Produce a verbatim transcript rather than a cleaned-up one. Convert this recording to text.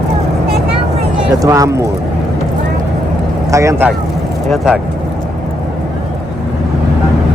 এটা তোমার আম্মুর। থাক, এখানে থাক, এখানে থাক।